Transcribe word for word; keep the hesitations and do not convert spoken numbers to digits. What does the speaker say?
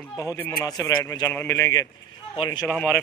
बहुत ही मुनासिब रेट में जानवर मिलेंगे और इंशाल्लाह हमारे।